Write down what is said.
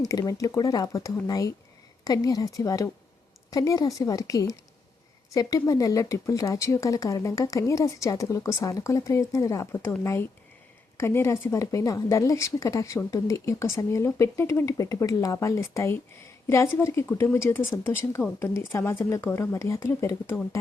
ఇంక్రిమెంట్లు కూడా రాబోతూ ఉన్నాయి. కన్యారాశి వారికి సెప్టెంబర్ నెలలో ట్రిపుల్ రాజయోగాల కారణంగా కన్యారాశి జాతకులకు సానుకూల ప్రయోజనాలు రాబోతూ ఉన్నాయి. కన్యారాశి వారిపైన ధనలక్ష్మి కటాక్షం ఉంటుంది. ఈ యొక్క సమయంలో పెట్టినటువంటి పెట్టుబడులు లాభాలను ఇస్తాయి. ఈ రాశి వారికి కుటుంబ జీవితం సంతోషంగా ఉంటుంది. సమాజంలో గౌరవ మర్యాదలు పెరుగుతూ ఉంటాయి.